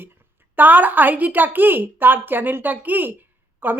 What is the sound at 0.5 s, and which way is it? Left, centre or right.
A woman's voice, right.